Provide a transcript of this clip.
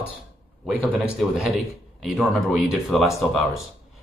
Wake up the next day with a headache and you don't remember what you did for the last 12 hours.